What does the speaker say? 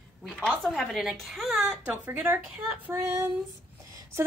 We also have it in a cat. Don't forget our cat friends. So